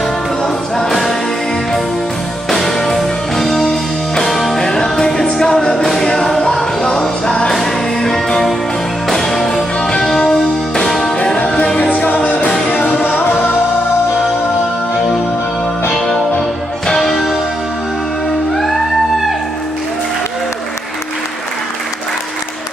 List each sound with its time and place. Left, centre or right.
0.7 s music: centre
2.5 s music: centre
3.6 s music: centre
11.9 s music: left
12.4 s music: centre
16.8 s music: centre